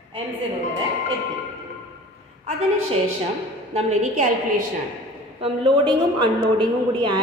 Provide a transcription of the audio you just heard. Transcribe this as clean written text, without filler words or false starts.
M0 വരെ എത്തി. അതിനുശേഷം നമ്മളിനി കാൽക്കുലേഷനാണ്. അപ്പം ലോഡിങ്ങും അൺലോഡിങ്ങും കൂടി.